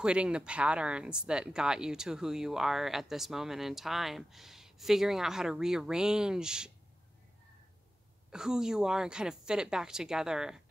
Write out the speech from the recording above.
Quitting the patterns that got you to who you are at this moment in time, figuring out how to rearrange who you are and kind of fit it back together.